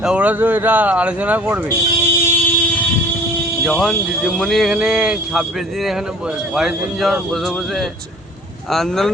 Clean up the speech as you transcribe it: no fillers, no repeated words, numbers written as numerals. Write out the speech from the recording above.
তা ওরা তো এটা আলোচনা করবে। যখন দিদিমণি এখানে 26 দিন এখানে 22 দিন যখন বসে বসে আন্দোলন।